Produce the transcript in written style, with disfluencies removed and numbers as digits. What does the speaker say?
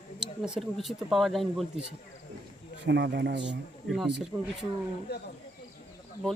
না, সেরকম কিছু তো পাওয়া যায়নি বলতেছে। সোনা দানা বা না, সেরকম কিছু।